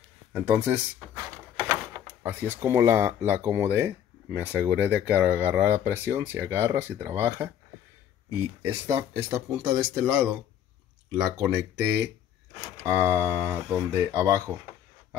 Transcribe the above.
Entonces, así es como la acomodé. Me aseguré de que agarrara presión, si agarra, si trabaja. Y esta punta de este lado la conecté a donde abajo.